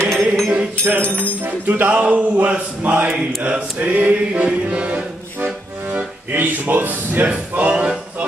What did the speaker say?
Mädchen, du dauerst meiner Seele. Ich muss jetzt fort.